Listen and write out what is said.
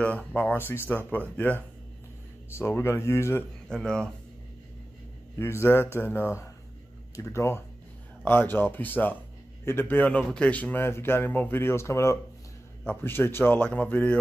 My RC stuff, but yeah. So we're gonna use it and use that and keep it going. All right, y'all. Peace out. Hit the bell notification, man, if you got any more videos coming up. I appreciate y'all liking my video.